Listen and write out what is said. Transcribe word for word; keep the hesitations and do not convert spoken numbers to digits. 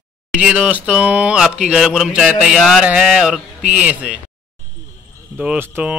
लीजिए दोस्तों, आपकी गरम गरम चाय तैयार है और पिए इसे। दोस्तों।